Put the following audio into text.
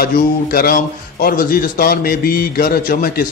बाजौर, करम और वजीरिस्तान में भी गरज चमक के।